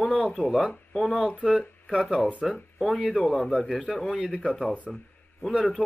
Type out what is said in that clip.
16 olan 16 kat alsın. 17 olan da arkadaşlar 17 kat alsın. Bunları